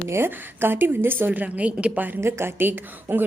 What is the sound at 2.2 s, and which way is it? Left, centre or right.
A woman's voice, right.